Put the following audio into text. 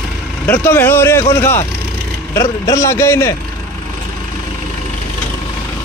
डर तो भेड़ो हो रहा है कौन का डर लग गया इन्हें।